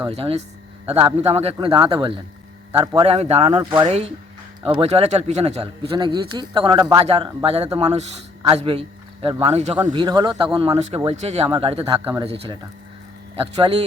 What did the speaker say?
মেরেছে। আমি বলি, দাদা আপনি তো আমাকে এক্ষুনি দাঁড়াতে বললেন। তারপরে আমি দাঁড়ানোর পরেই ও বলছে, বলে চল পিছনে চল। পিছনে গিয়েছি, তখন ওটা বাজার, বাজারে তো মানুষ আসবেই। এবার মানুষ যখন ভিড় হলো তখন মানুষকে বলছে যে আমার গাড়িতে ধাক্কা মেরেছে ছেলেটা। অ্যাকচুয়ালি।